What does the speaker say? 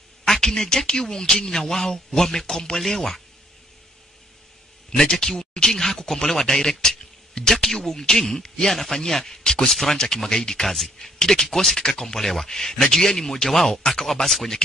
Akina Jackie Wong Jing na wao wamekombolewa. Na Jackie Wong Jing hakukombolewa direct. Jackie Wong Jing yeye anafanyia kikosi fulani cha kimagaidi kazi. Kile kikosi kikakombolewa. Na juu yeye ni mmoja wao akawa basi kwenye.